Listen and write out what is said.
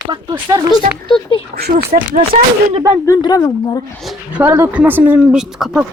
Bak göster göster. Tut bir. Kuşu göster. Ya sen döndür, ben döndüremiyorum bunları. Şu arada kümesimizin bir kapak.